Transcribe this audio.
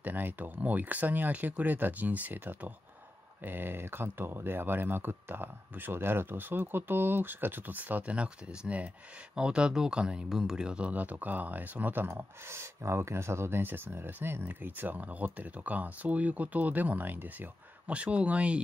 てないと、もう戦に明け暮れた人生だと、関東で暴れまくった武将であると、そういうことしかちょっと伝わってなくてですね、太田道灌のように文武両道だとか、その他の山吹の里伝説のようですね、何か逸話が残ってるとか、そういうことでもないんですよ。もう生涯